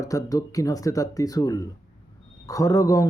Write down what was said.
অর্থাৎ দক্ষিণ হস্তে তার ত্রিশূল। খড়গং।